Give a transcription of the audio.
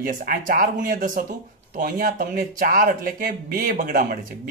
Yes, આ 4 ગુણ્યા 10 હતું, તો અહીંયા તમને 4 એટલે કે 2 બગડા મળે છે.